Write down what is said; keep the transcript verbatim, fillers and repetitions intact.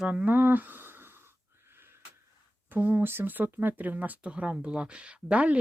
На, по-моєму, сімсот метрів на сто грам була. Далі.